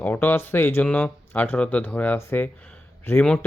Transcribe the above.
Auto আছে, এই জন্য 18-তে ধরে আছে। রিমোটে।